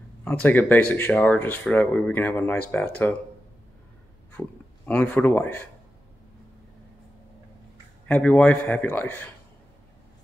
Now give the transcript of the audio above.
I'll take a basic shower just for that way we can have a nice bathtub. Only for the wife. Happy wife, happy life.